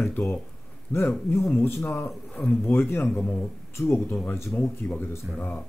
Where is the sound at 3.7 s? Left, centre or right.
Left.